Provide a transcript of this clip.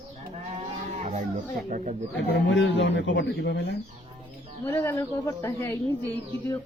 2.5 লক্ষ টাকা। এরপরে মরে যাওয়ার খবরটা কিভাবে পেলেন? মরে গেল খবরটা হ্যাঁ নিজেই ভিডিও।